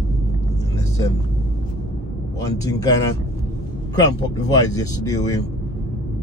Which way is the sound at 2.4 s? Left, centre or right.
Centre.